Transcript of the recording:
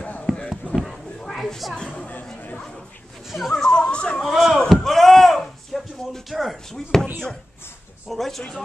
Okay, stop for a second. Kept him on the turn. Sweep him on the turn. All right, so he's